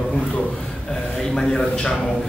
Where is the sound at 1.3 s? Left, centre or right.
Centre.